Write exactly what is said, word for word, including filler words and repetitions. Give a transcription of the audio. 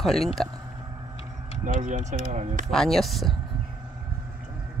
걸린다. 날 위한 채널 아니었어? 아니었어.